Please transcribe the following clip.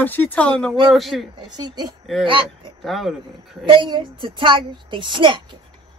She telling the world she. Yeah, that would have been crazy. Fingers to tigers, they snacking.